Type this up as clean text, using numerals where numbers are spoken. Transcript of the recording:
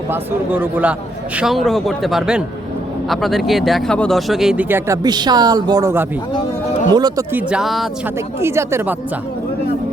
বাছুর গরুগুলা সংগ্রহ করতে পারবেন। আপনাদেরকে দেখাবো দর্শক, এইদিকে একটা বিশাল বড় গাভী, মূলত কি জাত, সাথে কি জাতের বাচ্চা।